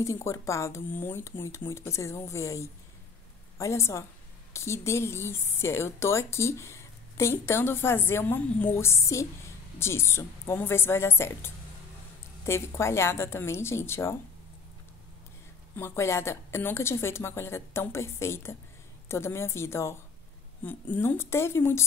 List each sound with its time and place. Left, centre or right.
0.0 s a woman's voice: left
8.7 s speech: left
15.7 s speech: left
20.6 s speech: left